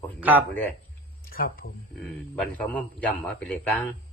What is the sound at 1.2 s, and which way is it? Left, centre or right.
Speech, left.